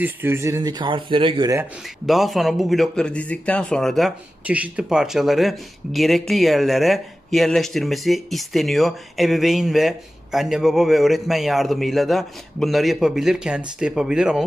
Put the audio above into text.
İstiyor üzerindeki harflere göre. Daha sonra bu blokları dizdikten sonra da çeşitli parçaları gerekli yerlere yerleştirmesi isteniyor. Ebeveyn ve anne baba ve öğretmen yardımıyla da bunları yapabilir. Kendisi de yapabilir ama.